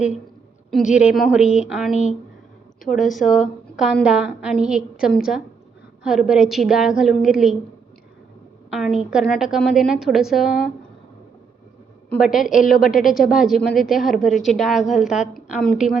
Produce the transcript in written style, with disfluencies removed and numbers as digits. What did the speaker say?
जिरे, मोहरी आणि थोडंसं कांदा आणि एक चमचा हरभऱ्याची डाळ घालून घेतली. आणि कर्नाटकामध्ये ना थोडंसं येलो बटाट्याच्या भाजीमध्ये ते हरभऱ्याची डाळ घालतात. आमटीमध्ये.